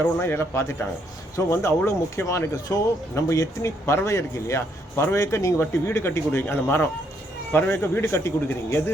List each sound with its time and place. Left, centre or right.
0.0 s a man's voice: left
3.8 s a man's voice: left